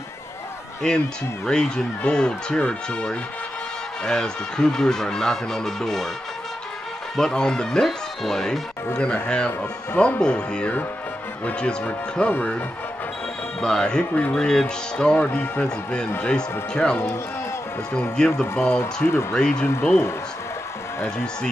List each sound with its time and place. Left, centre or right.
0.8 s speech: centre
7.2 s speech: centre; by 12.6 s left
13.6 s speech: centre
15.3 s speech: left
16.2 s speech: centre
18.2 s speech: centre
19.8 s speech: left